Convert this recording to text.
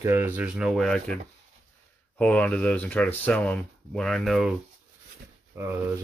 Because there's no way I could hold on to those and try to sell them when I know those.